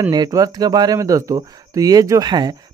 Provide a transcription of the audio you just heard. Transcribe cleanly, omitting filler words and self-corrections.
Net worth के बारे में दोस्तों, तो ये जो है।